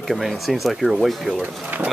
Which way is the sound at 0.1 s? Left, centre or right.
Centre.